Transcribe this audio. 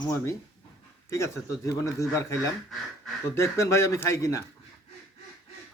আমি, ঠিক আছে? তো জীবনে দুইবার খাইলাম, তো দেখবেন ভাই আমি খাই কিনা।